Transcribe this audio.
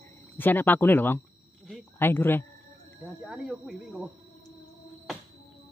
Isih enek pakune lho, Bang. Ayo ndure. Janjiane yo kuwi engko.